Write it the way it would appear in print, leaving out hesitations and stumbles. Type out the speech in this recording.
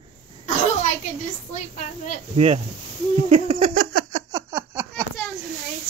Oh, I could just sleep on it. Yeah. That sounds nice.